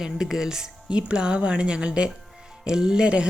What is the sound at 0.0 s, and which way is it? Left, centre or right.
Speech, centre.